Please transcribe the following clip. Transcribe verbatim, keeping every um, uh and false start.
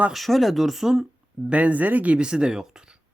Şöyle dursun, benzeri gibisi de yoktur.